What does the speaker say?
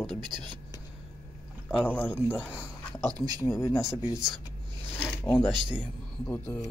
Orada bitib. Aralarında atmışdım, bir nəsə biri çıxıb. Onu da əkdim. Budur.